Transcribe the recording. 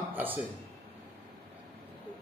Ase.